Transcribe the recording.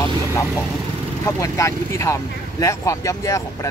ความเหลื่อมล้ำของขบวนการยุติธรรม และความย่ำแย่ของประ